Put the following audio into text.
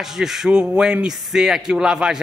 De chuva, o MC aqui, o Lava Jato.